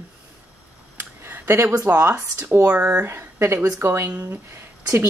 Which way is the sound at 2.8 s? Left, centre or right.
Right.